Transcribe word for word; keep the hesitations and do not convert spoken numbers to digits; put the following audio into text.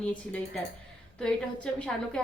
নিয়েছিল এটার। তো এটা হচ্ছে আমি শানুকে।